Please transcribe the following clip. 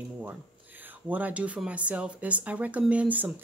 Anymore. What I do for myself is I recommend some